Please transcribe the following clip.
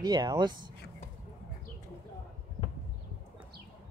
Yeah, Alice.